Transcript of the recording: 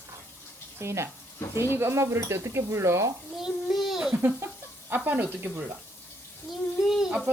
재인아, 재인이가 엄마 부를 때 어떻게 불러? 니미. 아빠는 어떻게 불러? 니미. 아빠.